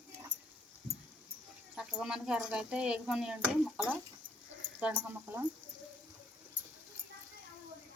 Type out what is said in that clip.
చక్కగా మనకి ఎర్రగా అయితే వేగిపోయినాయండి ముక్కలు, దొండకాయ ముక్కలు.